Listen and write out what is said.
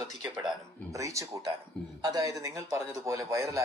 ശ്രദ്ധിക്കപ്പെടാനും reach കൂട്ടാനും, അതായത് നിങ്ങൾ പറഞ്ഞതുപോലെ വൈറൽ.